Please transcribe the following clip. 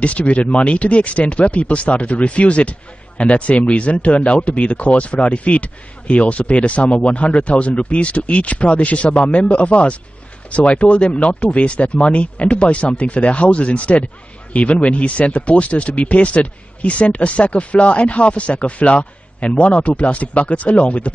Distributed money to the extent where people started to refuse it. And that same reason turned out to be the cause for our defeat. He also paid a sum of 100,000 rupees to each Pradeshiya Sabha member of ours. So I told them not to waste that money and to buy something for their houses instead. Even when he sent the posters to be pasted, he sent a sack of flour and half a sack of flour and one or two plastic buckets along with the